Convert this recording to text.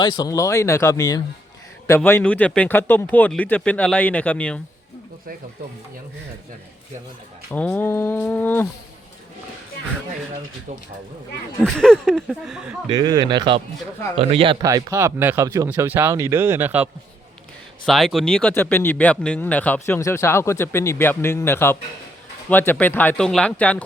100 200นะครับนี่ แต่ไว้หนูจะเป็นข้าวต้มโพดหรือจะเป็นอะไรนะครับเนี่ย ต้องใส่ข้าวต้มยังเพื่อนั่นน่ะเครื่องมันอากาศ โอ้ ใช่เราสิต้มเขา เด้อนะครับ ขออนุญาตถ่ายภาพนะครับ ช่วงเช้าๆนี่เด้อนะครับ สายกว่านี้ก็จะเป็นอีกแบบหนึ่งนะครับ ช่วงเช้าๆก็จะเป็นอีกแบบหนึ่งนะครับ ว่าจะไปถ่ายตรงล้างจาน